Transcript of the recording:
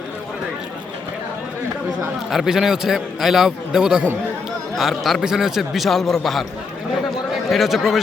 আর পিছনে হচ্ছে I love Debotakhum, আর তার পিছনে হচ্ছে বিশাল বড় পাহাড়। এটা হচ্ছে প্রবেশ।